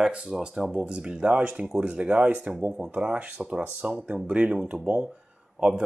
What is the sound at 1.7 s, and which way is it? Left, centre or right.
Speech, right.